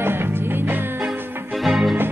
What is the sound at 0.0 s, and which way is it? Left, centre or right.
Music, right.